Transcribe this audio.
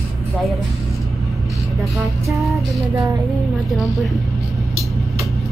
Ada air ya. Ada kaca dan ada ini mati lampu ya.